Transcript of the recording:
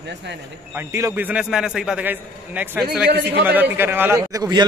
Aunty लोग businessman है, सही बात है guys. Next time से मैं किसी की मदद नहीं करने वाला। देखो भैया।